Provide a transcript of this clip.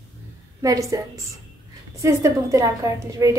Medicines. This is the book that I'm currently reading.